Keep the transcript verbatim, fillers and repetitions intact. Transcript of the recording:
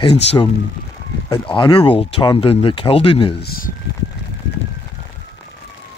Handsome and honorable Tom Vanderkelden is.